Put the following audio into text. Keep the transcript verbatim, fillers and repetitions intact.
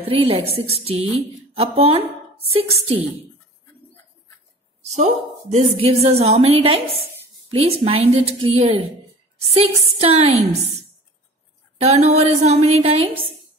three lakh sixty upon sixty. So this gives us how many times? Please mind it clear. Six times. Turnover is how many times?